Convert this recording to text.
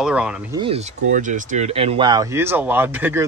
On him. He is gorgeous, dude. And wow, he is a lot bigger